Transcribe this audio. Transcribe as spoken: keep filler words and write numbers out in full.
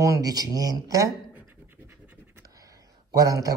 undici niente, quarantaquattro.